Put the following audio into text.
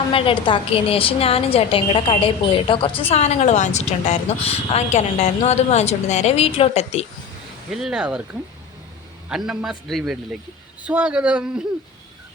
അമ്മയുടെ അടുത്താക്കിയതിന് ശേഷം ഞാനും ചേട്ടയും കൂടെ കടയിൽ പോയി കേട്ടോ. കുറച്ച് സാധനങ്ങൾ വാങ്ങിക്കാനുണ്ടായിരുന്നു. അത് വാങ്ങിച്ചുകൊണ്ട് നേരെ വീട്ടിലോട്ടെത്തി. എല്ലാവർക്കും അന്നമ്മാസ് ഡ്രീം വേൾഡിലേക്ക് സ്വാഗതം.